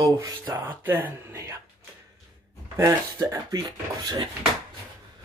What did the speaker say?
Noustaa tänne ja päästään pikkusen.